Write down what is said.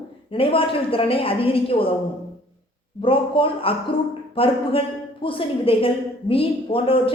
நினைவாற்றல் திறனை அதிகரிக்க உதவும். புரோக்கோல், அக்ரூட், பருப்புகள், பூசணி விதைகள், மீன் போன்றவற்றை.